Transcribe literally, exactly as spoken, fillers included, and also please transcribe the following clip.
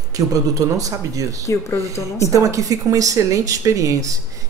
Que o produtor não sabe disso. Que o produtor não sabe. Então Aqui fica uma excelente experiência.